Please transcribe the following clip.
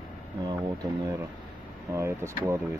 А вот он, наверное. А это складывается.